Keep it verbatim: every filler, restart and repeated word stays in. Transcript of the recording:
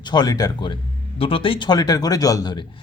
ছ লিটার করে, দুটোতেই ছ লিটার করে জল ধরে।